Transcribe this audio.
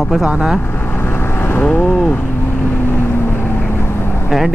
वापस आना है। ओ एंड।